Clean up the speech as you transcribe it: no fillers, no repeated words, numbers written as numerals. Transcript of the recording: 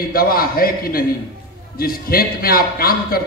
दवा है कि नहीं, जिस खेत में आप काम करते।